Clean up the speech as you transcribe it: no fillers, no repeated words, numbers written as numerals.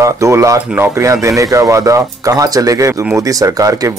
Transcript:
2 लाख नौकरियां देने का वादा, कहां चले गए मोदी सरकार के?